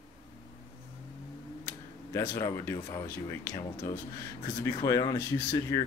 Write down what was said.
That's what I would do if I was you, 8 Camel Toes. Because to be quite honest, you sit here.